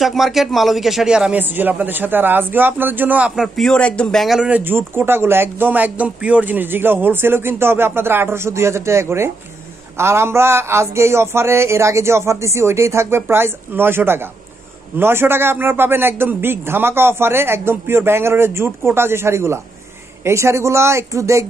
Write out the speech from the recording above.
Market Malavika sari, আর আমি এসেছি আপনাদের সাথে। আর আজকেও আপনাদের জন্য আপনার পিওর একদম ব্যাঙ্গালোরের জুট কোটাগুলো একদম একদম পিওর জিনিস, যেগুলো হোলসেলও কিনতে হবে আপনাদের 1800-2000 টাকা করে। আর আমরা আজকে এই অফারে, এর আগে যে অফার দিছি ওইটাই থাকবে, প্রাইস 900 টাকা। 900 টাকা আপনারা পাবেন একদম বিগ ধামাকা অফারে একদম পিওর ব্যাঙ্গালোরের জুট কোটা যে শাড়িগুলা, এই শাড়িগুলা একটু।